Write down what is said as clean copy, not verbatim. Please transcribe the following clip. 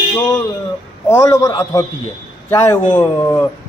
जो all over authority है, चाहे वो।